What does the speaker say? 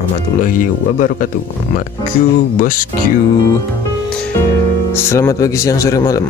Warahmatullahi wabarakatuh. Makyu bosku. Selamat pagi, siang, sore, malam.